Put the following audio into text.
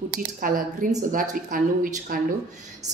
Put it color green so that we can know which candle.